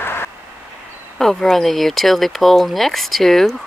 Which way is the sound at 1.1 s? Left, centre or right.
Centre.